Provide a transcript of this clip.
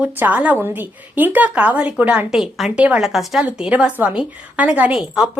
చాలా ఉంది, ఇంకా కావాలి కూడా అంటే వాళ్ళ కష్టాలు తీరవా స్వామి అనగానే అప్పుడు.